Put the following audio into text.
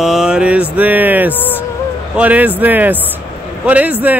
What is this? What is this? What is this?